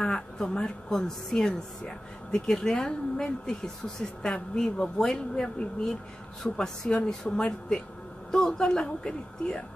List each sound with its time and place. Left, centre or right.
0.0 s a woman's voice: centre